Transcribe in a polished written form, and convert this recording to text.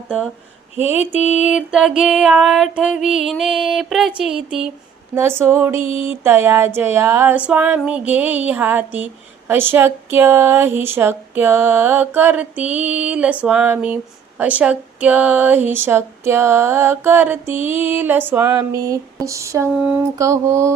हे तीर्थ घे आठवीने प्रचिती, न सोडी तया जया स्वामी घेई हाती. अशक्य हि शक्य करतील स्वामी, अशक्य हि शक्य करतील स्वामी. निशंक हो.